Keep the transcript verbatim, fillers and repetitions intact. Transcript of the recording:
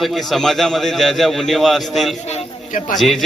की समाजामध्ये ज्या ज्या उणीवा असतील, जे जे.